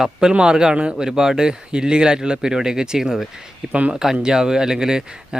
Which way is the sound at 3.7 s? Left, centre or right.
Right.